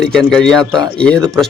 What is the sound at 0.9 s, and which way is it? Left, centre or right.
Speech, centre.